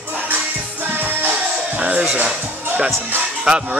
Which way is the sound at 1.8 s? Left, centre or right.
Right.